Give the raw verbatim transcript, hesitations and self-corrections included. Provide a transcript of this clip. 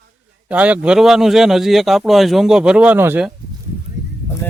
આ એક ભરવાનું છે ને હજી એક આપણો અહીં ઝોંગો ભરવાનો છે. અને.